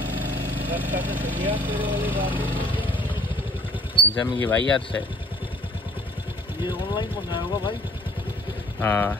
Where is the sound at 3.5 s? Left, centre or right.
Left.